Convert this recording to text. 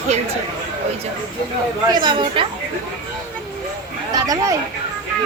খেলছে ওই জন্য। কে বাবা ওটা? দাদা ভাই।